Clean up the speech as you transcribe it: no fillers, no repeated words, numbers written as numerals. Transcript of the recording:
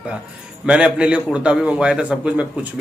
मैंने अपने लिए कुर्ता भी मंगवाया था, सब कुछ, मैं कुछ भी।